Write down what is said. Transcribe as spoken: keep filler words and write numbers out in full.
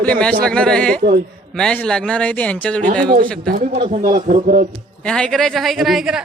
आपली मॅच लागणार आहे, मॅच लागणार आहे ती ह्यांच्या जोडीला आहे, बघू शकता. धामीपाडा संघाला खरोखरच. हे हाय करायचं, हाय करा, हाय करा.